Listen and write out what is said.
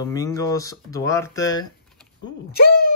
Domingos Duarte. Ooh.